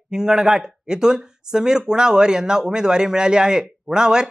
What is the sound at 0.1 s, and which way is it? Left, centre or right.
Speech, centre.